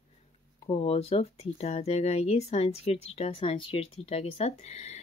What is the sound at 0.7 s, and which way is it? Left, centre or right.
Speech, left.